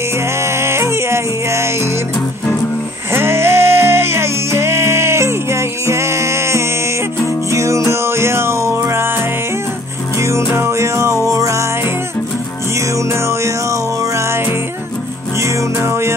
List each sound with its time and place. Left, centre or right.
0.4 s music: right
3.1 s music: right
10.1 s music: right
12.9 s music: right